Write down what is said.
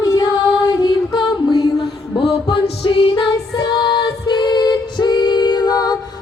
Ягівка мила, бо панщина ся скінчила.